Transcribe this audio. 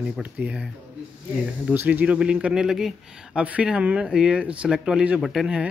पड़ती है। ये दूसरी जीरो बिलिंग करने लगी। अब फिर हम ये सेलेक्ट वाली जो बटन है।